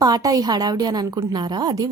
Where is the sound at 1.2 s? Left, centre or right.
Right.